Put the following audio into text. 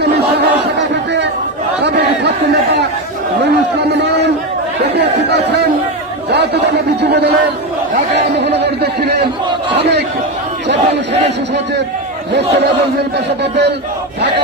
সহ সভাপতি সাবেক ছাত্র নেতা নুরুল ইসলাম নয়ন উপস্থিত আছেন। জাতীয়তাবাদী যুব দলের ঢাকা মহানগর দক্ষিণের সাবেক সফল সদস্য সচিব মোস্তফা জহিরুল পাশা পাপেল, ঢাকা।